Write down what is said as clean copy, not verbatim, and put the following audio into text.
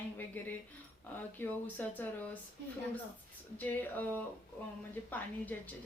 वगैरे किंवा उसाचा रस, फ्रुट्स जे म्हणजे पाणी ज्याचे.